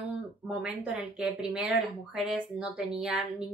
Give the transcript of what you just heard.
Un momento en el que primero las mujeres no tenían ningún